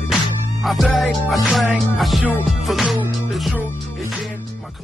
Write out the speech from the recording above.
I play, I slang, I shoot for loot. The truth is in my.